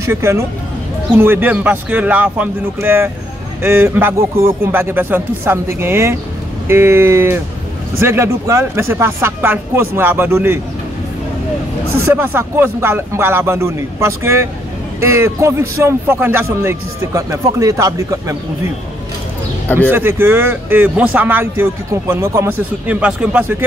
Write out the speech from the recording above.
Touche kè nou pou nou ede m, paske la fò m di nou klè, m pa gen okenn rekou, m pa gen pèsòn, tout sa m te genyen, e Zenglendou pran l, men se pa sa k pral koz mwen abandone. Se pa sa k koz m pral abandone, paske konviksyon m, fòk òganizasyon m nan egziste kantmenm, fòk li etabli kantmenm pou m viv. M swete ke bon samariten yo ki konprann mwen kòmanse soutni m, paske m panse ke.